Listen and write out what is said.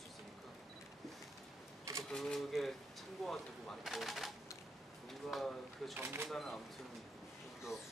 수 있으니까 저도 그게 참고가 되고 많이 배워서 뭔가 그 전보다는 아무튼 좀 더.